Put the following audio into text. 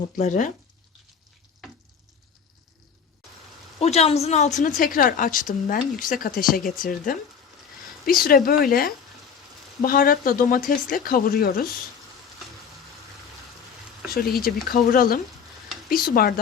Nohutları. Ocağımızın altını tekrar açtım ben. Yüksek ateşe getirdim. Bir süre böyle baharatla domatesle kavuruyoruz. Şöyle iyice bir kavuralım. Bir su bardağı.